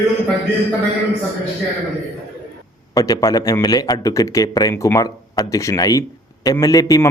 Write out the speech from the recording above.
തണ്ണീർത്തടങ്ങളും സംരക്ഷിക്കാനും. Ottapalam MLA advocate K Premkumar അധ്യക്ഷനായി. MLA P.